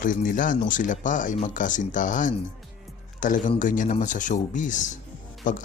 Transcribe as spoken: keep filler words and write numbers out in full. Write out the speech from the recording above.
Career nila nung sila pa ay magkasintahan. Talagang ganyan naman sa showbiz. Pag